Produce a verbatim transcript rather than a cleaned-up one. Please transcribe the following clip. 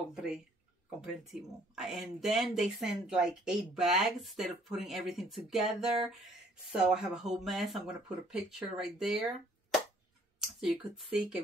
Compré, compré en Temu. And then they send like eight bags instead of putting everything together. So I have a whole mess. I'm going to put a picture right there so you could see que.